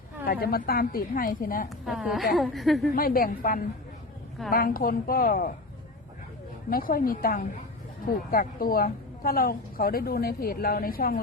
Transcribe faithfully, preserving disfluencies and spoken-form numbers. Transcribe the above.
แต่จะมาตามติดให้ทีนะก็คือจะไม่แบ่งปัน บางคนก็ไม่ค่อยมีตังค์ถูกกักตัว ถ้าเราเขาได้ดูในเพจเราในช่อง